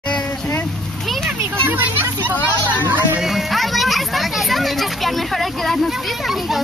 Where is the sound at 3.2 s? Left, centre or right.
Centre.